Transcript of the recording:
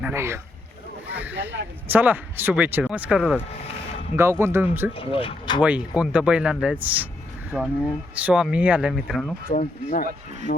चला, शुभेच्छा. नमस्कार दादा, गाव कोणतं तुमचं? वाई. कोणतं बैल आणलायच? स्वामी. स्वामी आलं मित्रांनो.